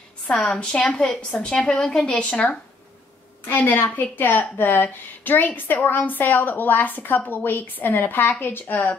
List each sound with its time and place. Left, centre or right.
0.6 s a woman's voice: left
3.4 s a woman's voice: left